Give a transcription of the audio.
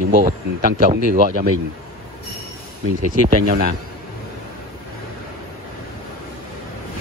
Những bộ tăng trống thì gọi cho mình sẽ ship cho anh em làm.